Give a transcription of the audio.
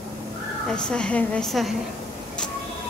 ऐसा है वैसा है।